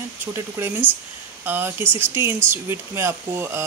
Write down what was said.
छोटे टुकड़े मीन्स कि 60 इंच विड्थ में आपको